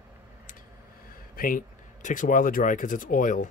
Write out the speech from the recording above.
Paint takes a while to dry because it's oil.